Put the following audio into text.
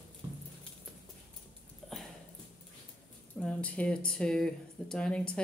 Round here to the dining table.